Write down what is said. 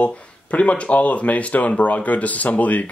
Pretty much all of Maisto and Bburago disassemble the